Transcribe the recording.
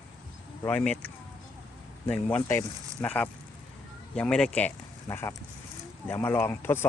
100 เมตร 1 ม้วนเต็มนะครับ ยังไม่ได้แกะนะครับ เดี๋ยวมาลองทดสอบ